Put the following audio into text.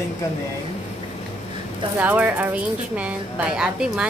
Flower arrangement by Ate Man.